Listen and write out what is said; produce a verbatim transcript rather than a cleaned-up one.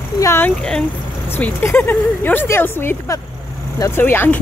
Young and sweet. You're still sweet, but not so young.